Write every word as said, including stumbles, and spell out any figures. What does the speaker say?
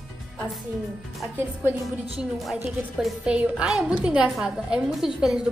Assim, aqueles coelhinho bonitinho, aí tem aqueles coelho feio. Ai, é muito engraçado. É muito diferente do